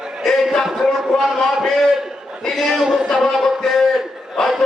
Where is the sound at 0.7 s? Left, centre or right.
Centre.